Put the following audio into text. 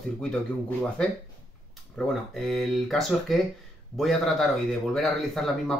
Circuito que un curva C. Pero bueno, el caso es que voy a tratar hoy de volver a realizar la misma